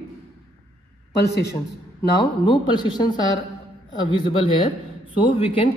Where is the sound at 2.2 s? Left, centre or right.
Centre.